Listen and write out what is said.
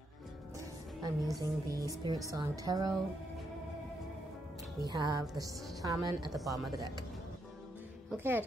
I'm using the Spiritsong Tarot. We have the Shaman at the bottom of the deck. Okay, I